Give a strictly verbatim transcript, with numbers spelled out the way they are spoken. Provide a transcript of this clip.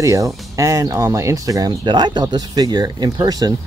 Video and on my Instagram that I thought this figure in person